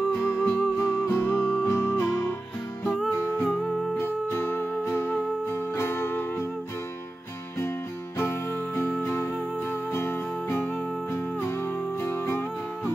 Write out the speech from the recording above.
(no speech)